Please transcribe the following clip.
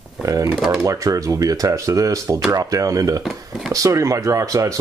And our electrodes will be attached to this. They'll drop down into a sodium hydroxide.